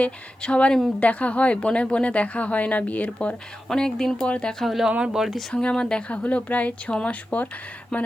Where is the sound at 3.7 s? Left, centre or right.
Centre.